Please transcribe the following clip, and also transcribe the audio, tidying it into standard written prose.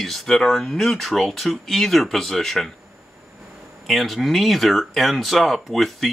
That are neutral to either position, and neither ends up with the